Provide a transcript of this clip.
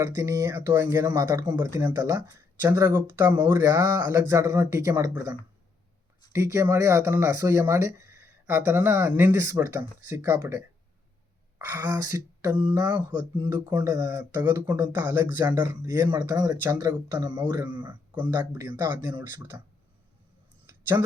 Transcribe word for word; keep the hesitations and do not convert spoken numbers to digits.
ಮಾತಾಡ್ತೀನಿ ಅಥವಾ ಹಿಂಗೇನೋ ಮಾತಾಡ್ಕೊಂಡು ಬರ್ತೀನಿ ಅಂತಲ್ಲ. ಚಂದ್ರಗುಪ್ತ ಮೌರ್ಯ ಅಲೆಕ್ಸಾಂಡರ್ನ ಟೀಕೆ ಮಾಡಿಬಿಡ್ತಾನೆ. ಟೀಕೆ ಮಾಡಿ ಆತನನ್ನು ಅಸಹ್ಯ ಮಾಡಿ ಆತನನ್ನು ನಿಂದಿಸ್ಬಿಡ್ತಾನೆ ಸಿಕ್ಕಾಪಟ್ಟೆ. ಆ ಸಿಟ್ಟನ್ನು ಹೊಂದಿಕೊಂಡ ತೆಗೆದುಕೊಂಡಂಥ ಅಲೆಕ್ಸಾಂಡರ್ ಏನು ಮಾಡ್ತಾನೆ ಅಂದರೆ ಚಂದ್ರಗುಪ್ತನ ಮೌರ್ಯನ ಕೊಂದಾಕ್ಬಿಡಿ ಅಂತ ಆಜ್ಞೆ ಹೊರಡಿಸ್ಬಿಡ್ತಾನೆ. ಚಂದ್ರ.